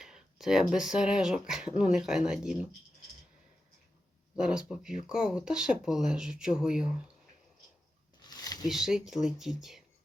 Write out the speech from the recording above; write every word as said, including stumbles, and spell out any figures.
Це я без сережок, ну нехай надіну. Зараз поп'ю каву та ще полежу, чого його. Спішить, летіть.